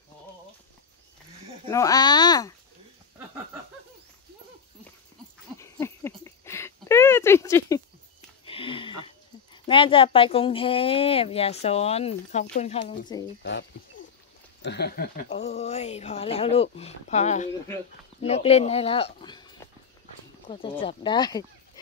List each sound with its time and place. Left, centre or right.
1.7 s speech: centre
5.6 s a sound: centre
9.0 s speech: centre